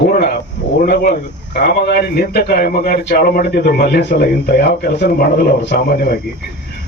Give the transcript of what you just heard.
ಪೂರ್ಣ ಕಾಮಗಾರಿ ನಿಂತ ಕಾಮಗಾರಿ ಚಾಲು ಮಾಡಿದ್ರು ಮೊದಲನೇ ಸಲ. ಇಂಥ ಯಾವ ಕೆಲಸನೂ ಮಾಡೋದಿಲ್ಲ ಅವರು ಸಾಮಾನ್ಯವಾಗಿ.